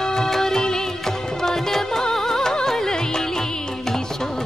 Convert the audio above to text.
വനമാലയിലെ.